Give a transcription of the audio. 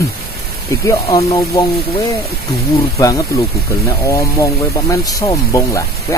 Iki ana wong kowe dhuwur banget lho Google, nek omong kowe pamen sombong lah. Kowe.